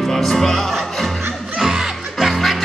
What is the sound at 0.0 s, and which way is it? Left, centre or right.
Music, centre.